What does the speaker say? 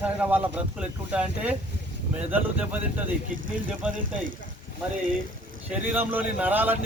వాళ్ళ బ్రతుకులు ఎట్లుంటాయంటే మెదడు దెబ్బతింటుంది, కిడ్నీలు దెబ్బతింటాయి, మరి శరీరంలోని నరాలన్నీ.